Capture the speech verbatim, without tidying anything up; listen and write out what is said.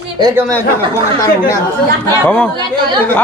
Es que me, que me ponga a estar jugando. ¿Cómo?